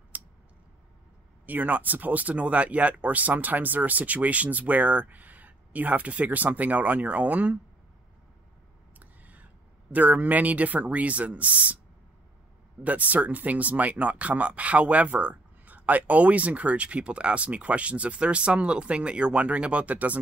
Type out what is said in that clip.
You're not supposed to know that yet, or sometimes there are situations where you have to figure something out on your own. There are many different reasons that certain things might not come up. However, I always encourage people to ask me questions. If there's some little thing that you're wondering about that doesn't